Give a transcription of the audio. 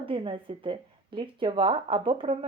11. Ліктьова або променева.